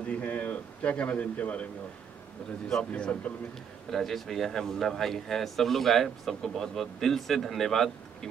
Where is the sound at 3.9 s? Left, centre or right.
Centre.